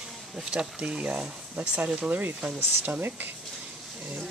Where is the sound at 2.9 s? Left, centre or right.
Right.